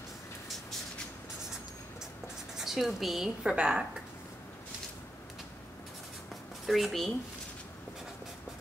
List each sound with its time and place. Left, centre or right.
2.5 s a woman's voice: centre
3.5 s a woman's voice: centre
6.6 s speech: centre